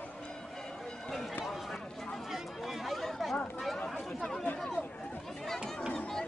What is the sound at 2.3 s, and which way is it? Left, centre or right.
Chatter, centre.